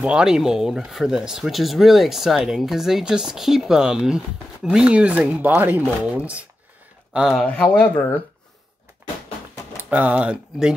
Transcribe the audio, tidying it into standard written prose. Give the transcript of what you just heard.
Body mold for this, which is really exciting because they just keep reusing body molds. However, they